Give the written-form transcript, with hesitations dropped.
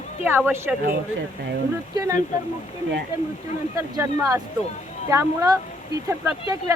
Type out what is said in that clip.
मुक्ती आवश्यक आहे. आवश्यक आहे, हो. मृत्यूनंतर मुक्ती नसते, मृत्यूनंतर जन्म असतो. त्यामुळं तिथे प्रत्येक व्यक्ती.